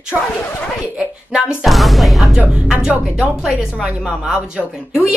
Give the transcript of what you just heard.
Try it, try it. Now, let me stop. I'm playing. I'm joking. Don't play this around your mama. I was joking. Do